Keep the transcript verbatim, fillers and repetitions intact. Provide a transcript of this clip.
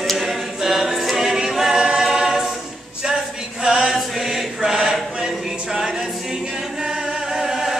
Love us any less just because we cry when we try to sing an